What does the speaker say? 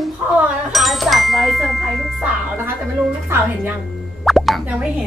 พ่อนะคะจัดไว้เซอร์ไพรส์ลูกสาวนะคะ แต่ไม่รู้ลูกสาวเห็นยัง ยังไม่เห็น.